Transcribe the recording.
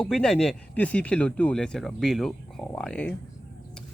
ပေးနိုင်တဲ့ပစ္စည်းဖြစ်လို့သူ့ကိုလည်းဆရာတို့ base လို့ခေါ်ပါတယ်။